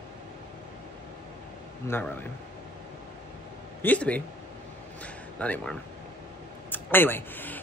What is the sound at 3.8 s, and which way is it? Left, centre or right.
A man's voice, centre.